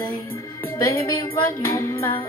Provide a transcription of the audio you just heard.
Baby, run your mouth.